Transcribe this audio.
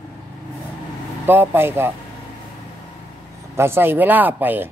ต่อไปก็ใช้เวลาไป